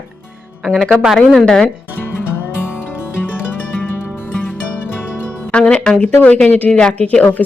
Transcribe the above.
അങ്ങനെയൊക്കെ പറയുന്നുണ്ട് അവൻ. അങ്ങനെ അങ്കിത്ത് പോയി കഴിഞ്ഞിട്ട് രാഖിക്ക് ഓഫീസിൽ.